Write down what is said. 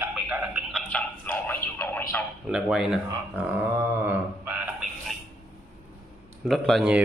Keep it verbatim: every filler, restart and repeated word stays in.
Đặc biệt là kính ánh xanh, lộ máy trước lộ máy sau. Đang quay nè. Đó. Và đặc biệt rất là nhiều.